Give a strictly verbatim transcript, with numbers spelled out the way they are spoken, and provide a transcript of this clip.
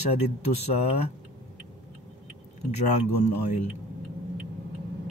Siya didto sa Dragon Oil.